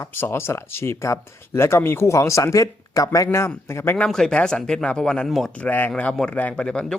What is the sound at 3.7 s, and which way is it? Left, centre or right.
Speech, left.